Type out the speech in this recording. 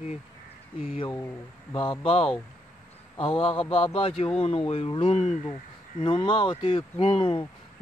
یو بابا و، او هغه بابا چې و نو وایي ړوند و، نو ما ورته وویل کوڼ و.